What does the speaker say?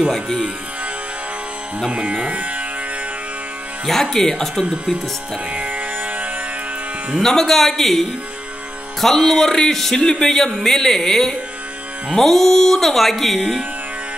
ನಮ್ಮನ್ನು ಯಾಕೆ ಅಷ್ಟೊಂದು ಪ್ರೀತಿಸ್ತಾರೆ? ನಮಗಾಗಿ ಕಲ್ವರಿ ಶಿಲುಬೆಯ ಮೇಲೆ ಮೌನವಾಗಿ.